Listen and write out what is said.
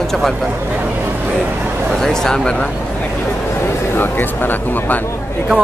Mucha falta, ¿no? Sí, pues ahí están, ¿verdad? Lo que es para Jumapam. ¿Y cómo